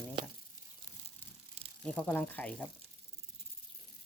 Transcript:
นี้ครับ นี่เขากำลังไข่ครับ